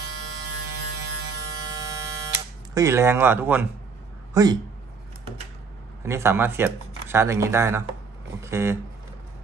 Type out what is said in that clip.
เฮ้ยแรงว่ะทุกคน เฮ้ย อันนี้สามารถเสียบชาร์จอย่างนี้ได้เนาะโอเค